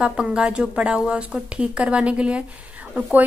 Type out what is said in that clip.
पंगा जो पड़ा हुआ है उसको ठीक करवाने के लिए। और कोई।